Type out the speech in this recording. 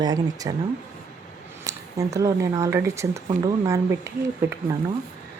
వేగనిచ్చాను. ఇంతలో నేను ఆల్రెడీ చింతపండు నానబెట్టి పెట్టుకున్నాను.